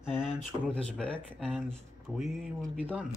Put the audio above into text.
And screw this back and we will be done.